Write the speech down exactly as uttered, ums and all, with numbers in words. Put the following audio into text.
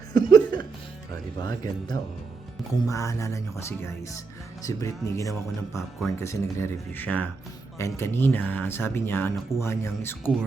Oh, di ba? Ganda oh. Kung maaalala nyo kasi guys, si Britney ginawa ko ng popcorn kasi nagre-review siya. And kanina, ang sabi niya, ang nakuha niyang score.